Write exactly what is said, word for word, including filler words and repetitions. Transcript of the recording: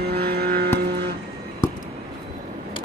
(no speech)